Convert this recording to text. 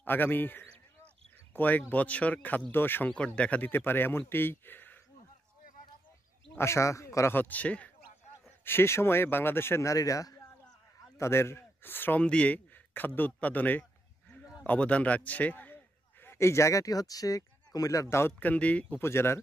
আগামী কয়েক বছর খাদ্য সংকট দেখা দিতে পারে এমনটিই আশা করা হচ্ছে। সে সময়ে বাংলাদেশের নারীরা তাদের শ্রম দিয়ে খাদ্য উৎপাদনে অবদান রাখছে। এই জায়গাটি হচ্ছে কুমিল্লার দাউদকান্দি উপজেলার।